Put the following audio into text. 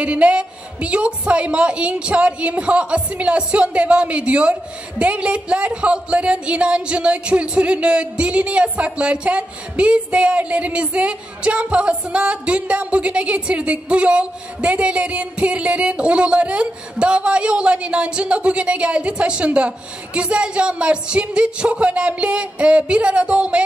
Bir yok sayma, inkar, imha, asimilasyon devam ediyor. Devletler halkların inancını, kültürünü, dilini yasaklarken biz değerlerimizi can pahasına dünden bugüne getirdik. Bu yol dedelerin, pirlerin, uluların davaya olan inancınla bugüne geldi, taşındı. Güzel canlar, şimdi çok önemli bir arada olmaya